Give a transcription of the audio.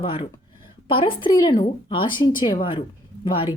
వారు, పరస్త్రీలను ఆశించేవారు. వారి